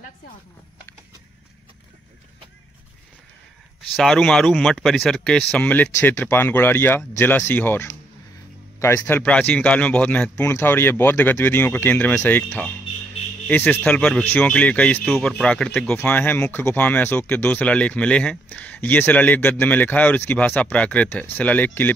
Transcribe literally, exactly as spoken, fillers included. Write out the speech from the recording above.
सारू मारू मठ परिसर के सम्मिलित क्षेत्र पानगुड़ारिया, जिला सीहोर का स्थल प्राचीन काल में बहुत महत्वपूर्ण था और यह बौद्ध गतिविधियों के केंद्र में से एक था। इस स्थल पर भिक्षुओं के लिए कई स्तूप और प्राकृतिक गुफाएं हैं। मुख्य गुफा में अशोक के दो शिलालेख मिले हैं। ये शिलालेख गद्य में लिखा है और इसकी भाषा प्राकृत है। शिलालेख की।